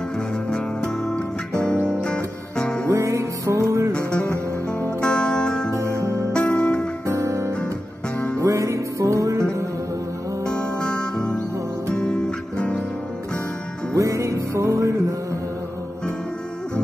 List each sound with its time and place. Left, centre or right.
1.0 s music: centre
2.9 s music: right
5.0 s music: centre
5.7 s music: right
6.3 s music: centre
7.1 s music: right
10.4 s music: centre
13.9 s music: right